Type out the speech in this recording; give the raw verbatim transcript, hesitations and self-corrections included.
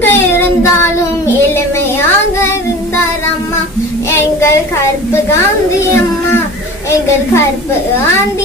இருந்தாலும் எளிமையாக இருந்தார் அம்மா. எங்கள் கருப்பு காந்தி அம்மா, எங்கள் கருப்பு காந்தி.